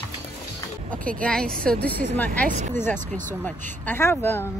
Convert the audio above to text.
Okay guys, so this is my ice cream. This ice cream so much. I have